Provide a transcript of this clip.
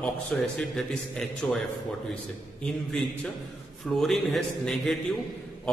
Oxoacid, that is HOF, what we say, in which fluorine has negative